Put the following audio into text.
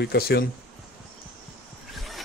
Ubicación.